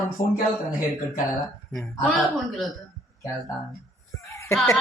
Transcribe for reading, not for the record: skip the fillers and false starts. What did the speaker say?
Phone केला होता ना हेअर कट करायला. कोणाला फोन केला होता? केला.